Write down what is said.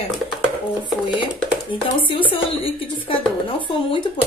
Ou um fouet. Então, se o seu liquidificador não for muito